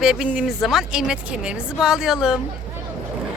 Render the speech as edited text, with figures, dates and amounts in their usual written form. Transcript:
Bindiğimiz zaman emniyet kemerimizi bağlayalım.